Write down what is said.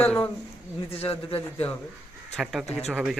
Loan নিতে চাইলে দুটা দিতে হবে। ছাড়টা তো কিছু হবে।